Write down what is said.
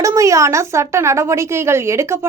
கடுமையான சட்ட நடவடிக்கைகள் எடுக்கப்பட.